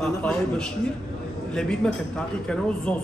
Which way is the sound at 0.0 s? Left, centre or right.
Centre.